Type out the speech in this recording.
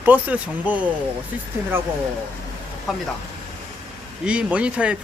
버스 정보 시스템이라고 합니다. 이 모니터에.